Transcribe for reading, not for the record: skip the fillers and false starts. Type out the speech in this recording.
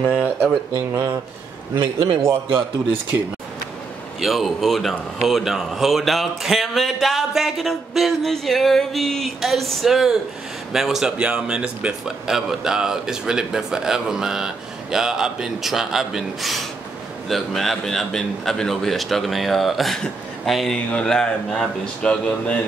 Man, everything, man. Let me walk y'all through this kit, man. Yo, hold on, hold on, hold on. Camera down back in the business, you heard me? Yes, sir. Man, what's up, y'all, man? It's been forever, dog. It's really been forever, man. Y'all, look, man, I've been over here struggling, y'all. I ain't even gonna lie, man. I've been struggling.